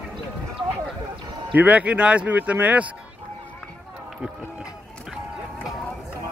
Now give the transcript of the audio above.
You recognize me with the mask?